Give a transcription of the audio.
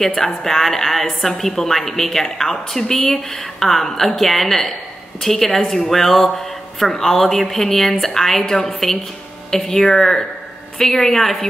It's as bad as some people might make it out to be. Again, take it as you will from all of the opinions. I don't think if you're figuring out if you